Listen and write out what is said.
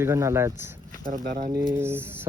घेऊन आलाय आज? सरदार आणि.